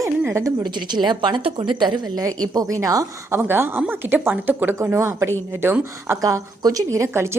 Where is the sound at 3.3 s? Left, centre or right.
Right.